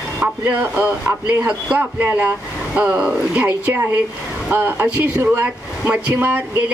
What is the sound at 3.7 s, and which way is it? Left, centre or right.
Speech, right.